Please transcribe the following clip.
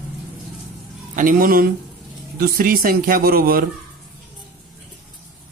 आणि म्हणून दुसरी संख्या बरोबर.